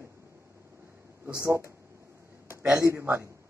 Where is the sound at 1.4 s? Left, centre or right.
Right.